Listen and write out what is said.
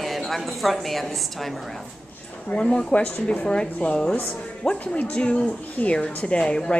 And I'm the front man this time around. One more question before I close. What can we do here today, right?